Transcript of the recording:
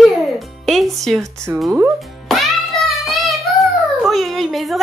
Et surtout, abonnez-vous. Oui, mais.